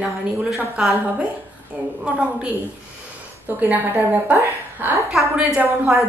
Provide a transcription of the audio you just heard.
হয়নি, এগুলো সব কাল হবে মোটামুটি। এই তো কেনাকাটার ব্যাপার। আর ঠাকুরের যেমন হয়।